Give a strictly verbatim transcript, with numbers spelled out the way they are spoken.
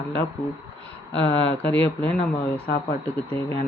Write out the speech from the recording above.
நல்லா பூ கறிவேப்பிலையும் நம்ம சாப்பாட்டுக்கு தேவையான.